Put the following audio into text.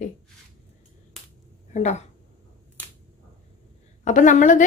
കണ്ടോ? അപ്പം നമ്മളിത്